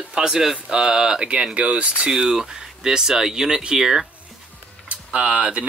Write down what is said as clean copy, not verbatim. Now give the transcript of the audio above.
Positive, again, goes to this unit here. The